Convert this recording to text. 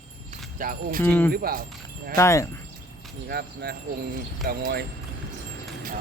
จากองค์จริงหรือเปล่านะฮะ ใช่ นี่ครับนะองค์เต่างอย